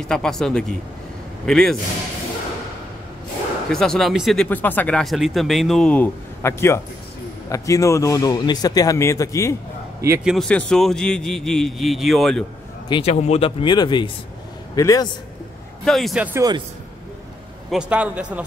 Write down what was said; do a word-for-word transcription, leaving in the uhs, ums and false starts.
Tá passando aqui. Beleza? Sensacional. Messias depois passa graxa ali também no... Aqui, ó. Aqui no, no, no nesse aterramento aqui. E aqui no sensor de, de, de, de, de óleo que a gente arrumou da primeira vez. Beleza? Então é isso, senhoras e senhores. Gostaram dessa nossa